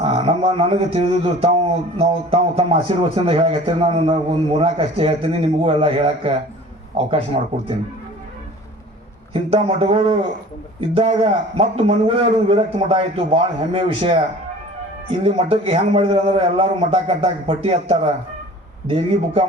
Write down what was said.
ನನಗೆ ತಿಳಿದಿದ್ದು ತಾವು ತಮ್ಮ ಆಶೀರ್ವಚನದ ಹೇಳಕತ್ತೀರಿ. ನಾನು ಒಂದು ಮೂರ್ನಾಲ್ಕು ಅಷ್ಟೇ ಹೇಳ್ತೀನಿ, ನಿಮಗೂ ಎಲ್ಲ ಹೇಳಕ್ಕೆ ಅವಕಾಶ ಮಾಡಿಕೊಡ್ತೀನಿ. ಇಂಥ ಮಠಗಳು ಇದ್ದಾಗ ಮತ್ತು ಮನಗೂಳಿಯಲ್ಲಿ ಒಂದು ವಿರಕ್ತ ಮಠ ಆಯಿತು. ಭಾಳ ಹೆಮ್ಮೆಯ ವಿಷಯ. ಇಲ್ಲಿ ಮಠಕ್ಕೆ ಹೆಂಗೆ ಮಾಡಿದ್ರು ಅಂದ್ರೆ ಎಲ್ಲರೂ ಮಠ ಕಟ್ಟಕ್ಕೆ ಪಟ್ಟಿ ಹತ್ತಾರ, ದೇರ್ಗಿ ಬುಕ್ಕ.